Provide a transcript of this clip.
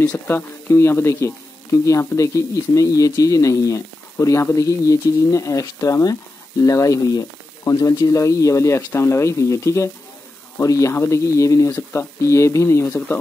नहीं सकता, क्योंकि यहाँ पे देखिए इसमें ये चीज़ नहीं है। और यहाँ पे देखिए ये चीज़ इन्हें एक्स्ट्रा में लगाई हुई है। कौन सी वाली चीज़ लगाई, ये वाली एक्स्ट्रा में लगाई हुई है, ठीक है। और यहाँ पे देखिए ये भी नहीं हो सकता, ये भी नहीं हो सकता।